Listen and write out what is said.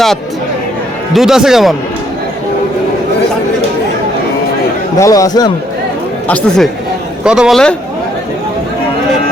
দাঁত। দুধ আছে কেমন? ভালো আছেন? আসতেছে। কত বলে?